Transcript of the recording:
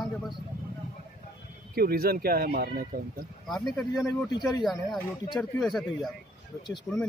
बस। क्यों, रीज़न क्या है मारने का उनका? मारने का रीजन है वो टीचर ही जाने ना, वो टीचर क्यों ऐसा कही आप बच्चे स्कूल में।